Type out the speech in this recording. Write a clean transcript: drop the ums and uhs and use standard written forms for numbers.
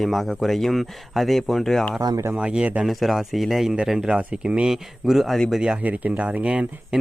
குறையும். அதே போன்று ஆறாம் இடமாகிய தனுசு ராசியில் இந்த ரெண்டு ராசிக்குமே குரு அதிபதியாக இருக்கின்றாருங்க.